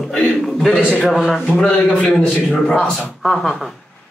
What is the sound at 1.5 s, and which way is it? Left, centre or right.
Speech, left.